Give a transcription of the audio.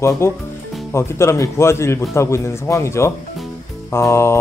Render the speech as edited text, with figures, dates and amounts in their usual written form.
불구하고 귀뚜라미를 구하지 못하고 있는 상황이죠.